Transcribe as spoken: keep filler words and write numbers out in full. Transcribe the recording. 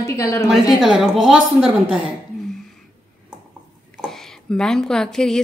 Multi colour multi colour और बहुत सुंदर बनता है। मैम को आखिर ये।